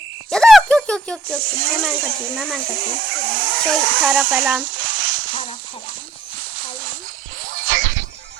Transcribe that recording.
Ya da yok yok yok yok yok. Hemen kaçayım, hemen kaçayım. Şey, Tara falan. Para falan.